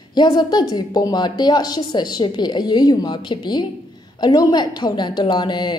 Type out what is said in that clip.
ရာဇသက်ကြီးပုံမှာ188ဖြင့်အရေးယူမှာဖြစ်ပြီး အလုံးမဲ့ထောင်ဒဏ်တလားနဲ့